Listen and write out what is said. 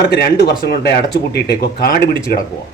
2 വർഷം കൊണ്ട് അടച്ചുപൂട്ടിയിട്ടേക്കോ, കാട് പിടിച്ച് കിടക്കുവോ.